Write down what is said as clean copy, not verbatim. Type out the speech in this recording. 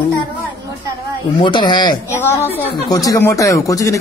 वो मोटर है, कोची का मोटर है, वो कोची के।